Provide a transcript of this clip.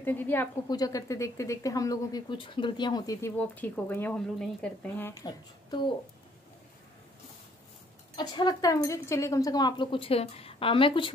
दीदी आपको पूजा करते देखते देखते हम लोगों की कुछ गलतियां होती थी, वो अब ठीक हो गई हैं, अब हम लोग नहीं करते हैं। अच्छा। तो अच्छा लगता है मुझे कि चलिए कम से कम आप लोग कुछ मैं कुछ।